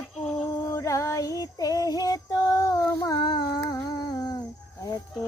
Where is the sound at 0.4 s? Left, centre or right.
Left.